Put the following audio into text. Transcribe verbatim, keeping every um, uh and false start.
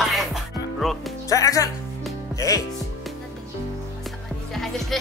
Roll. Action. Hey.